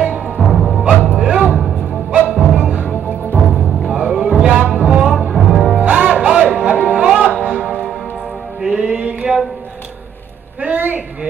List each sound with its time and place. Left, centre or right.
0.4 s music: centre
0.8 s music: right
3.9 s music: centre
4.8 s music: centre
5.3 s music: centre
5.8 s music: right
10.6 s a sound: right